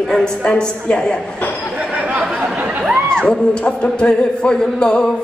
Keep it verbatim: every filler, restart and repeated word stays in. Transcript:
And, and yeah, yeah. Shouldn't have to pay for your love.